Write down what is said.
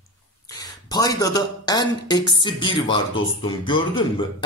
Paydada n eksi 1 var dostum, gördün mü?